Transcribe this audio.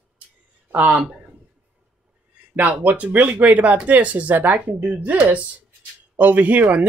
Now, what's really great about this is that I can do this over here on